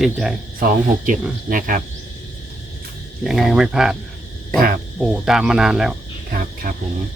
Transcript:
ที่ใจ 267นะครับ ยังไงก็ไม่พลาด ครับ ปู่ตามมานานแล้ว ครับครับผม